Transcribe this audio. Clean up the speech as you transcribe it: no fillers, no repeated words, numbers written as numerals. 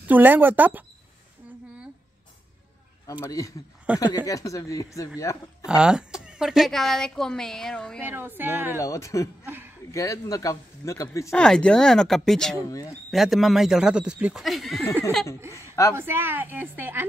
Tu lengua tapa. Amarilla. Porque no se enviaba. Ah. Porque acaba de comer, obvio. Pero, o sea. No, hombre, la otra. Que no capiche. Ay, Dios, no capiche. Fíjate, mamá, y al rato te explico. O sea,